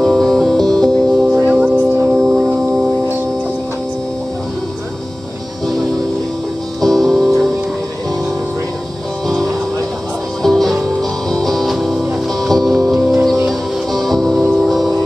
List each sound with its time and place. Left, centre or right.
0.0 s music: centre
1.5 s music: centre
2.1 s a sound: right
2.4 s music: centre
6.8 s music: centre
10.4 s music: centre